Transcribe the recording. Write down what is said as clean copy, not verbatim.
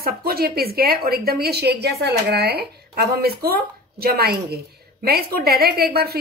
सब कुछ ये पिस गया है और एकदम ये शेक जैसा लग रहा है। अब हम इसको जमाएंगे। मैं इसको डायरेक्ट एक बार।